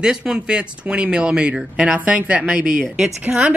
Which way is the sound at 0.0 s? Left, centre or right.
Centre.